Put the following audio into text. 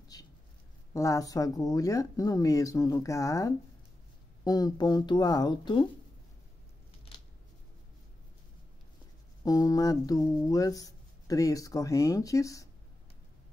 Laço a agulha no mesmo lugar, um ponto alto, uma, duas, três correntes.